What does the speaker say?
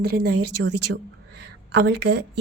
നായർ ചോദിച്ചു. അവൾക്ക്.